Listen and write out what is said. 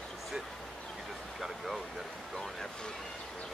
To sit. You just gotta go. You gotta keep going. Absolutely.